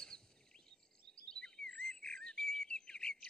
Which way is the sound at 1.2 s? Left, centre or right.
Centre.